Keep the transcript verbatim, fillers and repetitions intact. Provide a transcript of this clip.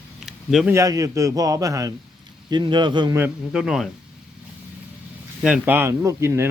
เดี๋ยวมันยาเกี่ยวตือพ่อเอาไปใหากินเท่าละครึ่งเม็ดมันก็หน่อย แน่นปลามันบ่กิน.